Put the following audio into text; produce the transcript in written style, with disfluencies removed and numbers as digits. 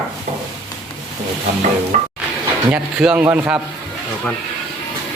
โอ้ทำเร็ว ยัดเครื่องก่อนครับ เอากัน